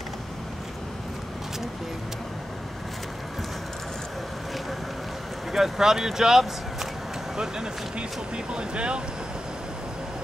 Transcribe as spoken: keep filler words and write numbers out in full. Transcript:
You guys proud of your jobs? Putting innocent, peaceful people in jail?